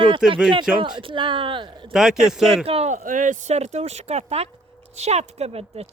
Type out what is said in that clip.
Żółty wyciąć. Dla Takie takiego serduszka, tak? Siatkę będę.